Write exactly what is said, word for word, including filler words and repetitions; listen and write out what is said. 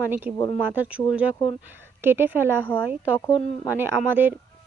মানে কী বলবো, মাথার চুল যখন কেটে ফেলা হয় তখন মানে আমাদের।